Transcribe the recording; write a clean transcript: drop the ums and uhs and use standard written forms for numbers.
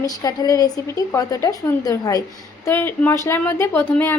কাঁঠালের রেসিপিটি কতটা সুন্দর হয়। তো মশলার মধ্যে প্রথমে।